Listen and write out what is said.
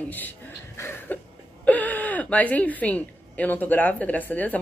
Mas enfim, eu não tô grávida, graças a Deus.